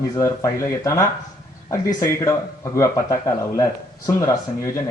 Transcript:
मी जर पाहिलं येताना अगदी सगळीकडं भगव्या पताका लावल्यात, सुंदर असं नियोजन.